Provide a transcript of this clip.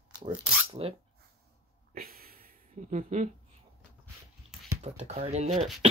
Rip the slip. Put the card in there.